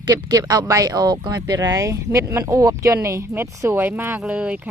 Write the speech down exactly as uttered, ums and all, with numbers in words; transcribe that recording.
เก็บเก็บเอาใบออกก็ไม่เป็นไร เม็ดมันอวบจนนี่ เม็ดสวยมากเลยค่ะ